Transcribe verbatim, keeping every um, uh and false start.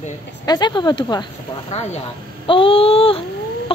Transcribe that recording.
S F apa tuh, Pak? Sekolah rakyat. Oh.